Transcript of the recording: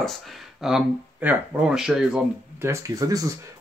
Anyway, what I want to show you is on the desk here. So this is